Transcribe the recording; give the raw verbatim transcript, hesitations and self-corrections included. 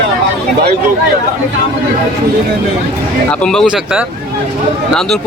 आपण बघू शकता नांदूर.